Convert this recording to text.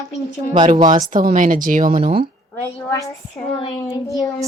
వారు వాస్తవమైన జీవమును.